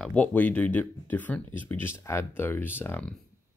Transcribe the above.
What we do different is we just add those.